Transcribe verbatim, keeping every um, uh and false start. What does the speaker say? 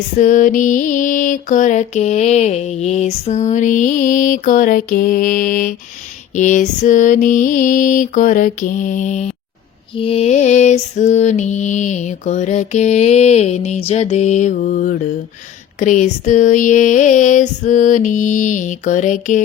యేసుని కొరకే, యేసుని కొరకే, యేసుని కొరకే, యేసుని కొరకే నిజ దేవుడు క్రీస్తు యేసుని కొరకే.